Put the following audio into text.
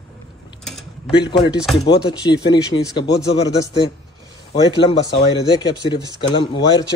Build quality इसकी बहुत अच्छी, फिनिशिंग इसका बहुत ज़बरदस्त है और एक लंबा सा वायर है। देखिए आप सिर्फ इसका वायर चेक।